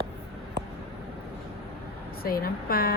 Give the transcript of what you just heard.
ใส่น้ำปลา